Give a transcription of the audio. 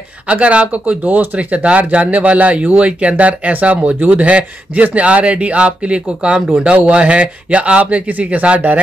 अगर आपका कोई दोस्त, रिश्तेदार, जानने वाला यूएई के अंदर ऐसा मौजूद है जिसने ऑलरेडी आपके लिए कोई काम ढूंढा हुआ है या आपने किसी के साथ डायरेक्ट।